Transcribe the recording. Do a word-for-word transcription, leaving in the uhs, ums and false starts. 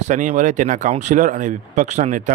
શનિવારે તેના કાઉન્સિલર અને વિપક્ષના નેતા.